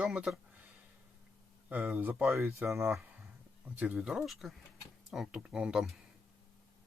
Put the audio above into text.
Потенціометр запаюється на ці дві дорожки. Ну, тобто вон там.